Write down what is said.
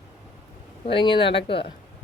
ഒരുങ്ങി നടക്കുക.